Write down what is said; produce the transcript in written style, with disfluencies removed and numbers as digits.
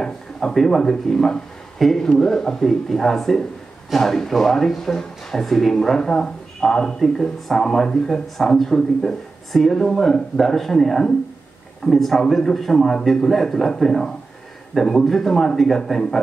අපේ වගකීමක්. හේතුව අපේ ඉතිහාසය, චාරිත්‍ර වාරිත්‍ර, හැසිරීම් රටා, ආර්ථික, සමාජික, සංස්කෘතික සියලුම දර්ශනයන් මේ ශ්‍රව්‍ය දෘශ්‍ය මාධ්‍ය තුල ඇතුළත් වෙනවා. දැන් මුද්‍රිත මාධ්‍ය ගත්තයින්